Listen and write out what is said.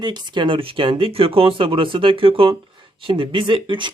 İkizkenar üçgendi. Kök 10 ise burası da kök 10. Şimdi bize 3